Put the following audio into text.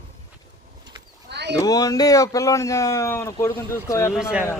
నువ్వు ఉండి ఒక పిల్లోని మన కొడుకుని చూసుకో. చూశారా?